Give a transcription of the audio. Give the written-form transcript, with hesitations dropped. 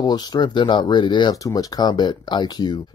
Of strength, they're not ready. They have too much combat IQ.